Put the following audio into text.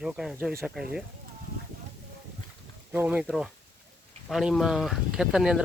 જોઈ શકાય છે. જો મિત્રો, પાણીમાં ખેતરની અંદર.